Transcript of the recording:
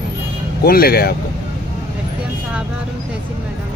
कौन ले गया आपको? SDM साहब है और तहसील मैडम।